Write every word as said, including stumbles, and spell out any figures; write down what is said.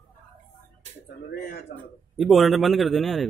चलो रे यार, चलो। ये बोनट बंद कर देना यार।